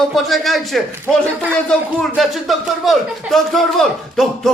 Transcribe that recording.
Poczekajcie, może tu jest okul, znaczy doktor Wol, doktor Wol, doktor.